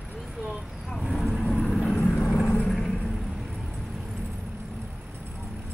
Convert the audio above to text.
只是说。